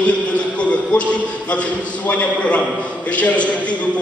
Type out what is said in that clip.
Додаткових коштів на фінансування програми. Я ще раз хотів би.